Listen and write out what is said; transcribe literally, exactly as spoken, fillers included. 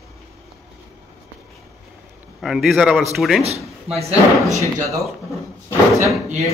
And these are our students. Myself Abhishek Jadhav, S M A.